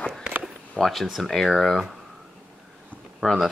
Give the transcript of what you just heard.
Watching some Arrow. We're on the